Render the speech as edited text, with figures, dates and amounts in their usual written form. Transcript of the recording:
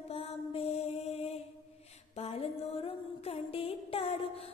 പാമ്പേ, പാലും നൂറും കണ്ടിട്ടാടു.